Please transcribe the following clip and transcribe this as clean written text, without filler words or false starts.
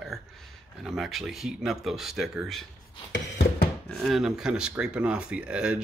And I'm actually heating up those stickers. And I'm kind of scraping off the edge.